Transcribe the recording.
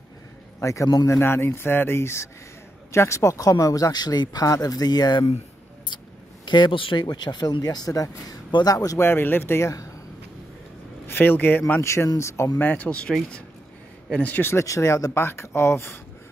Like among the 1930s. Jack Spot Comma was actually part of the Cable Street, which I filmed yesterday. But that was where he lived here. Fieldgate Mansions on Myrtle Street. And it's just literally out the back of